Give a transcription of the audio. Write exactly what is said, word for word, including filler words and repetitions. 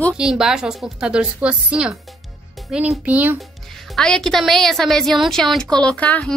Aqui embaixo, ó, os computadores ficou assim, ó. Bem limpinho. Aí aqui também, essa mesinha eu não tinha onde colocar.